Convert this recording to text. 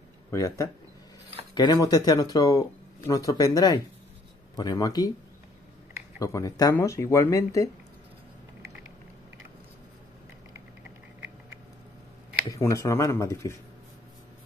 Pues ya está. ¿Queremos testear nuestro pendrive? Ponemos aquí, lo conectamos igualmente. Es que con una sola mano es más difícil.